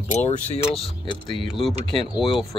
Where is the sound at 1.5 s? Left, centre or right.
Centre.